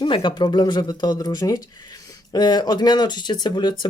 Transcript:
Mega problem, żeby to odróżnić. Odmiana oczywiście cebuli od cebuli.